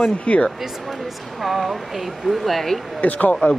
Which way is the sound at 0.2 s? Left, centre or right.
Left.